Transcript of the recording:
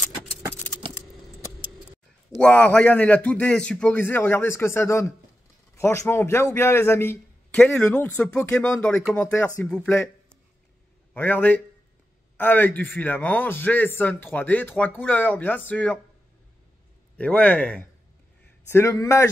Waouh, Ryan, il a tout désupporisé. Regardez ce que ça donne. Franchement, bien ou bien, les amis? Quel est le nom de ce Pokémon dans les commentaires, s'il vous plaît? Regardez. Avec du filament, Jason 3D, trois couleurs, bien sûr. Et ouais, c'est le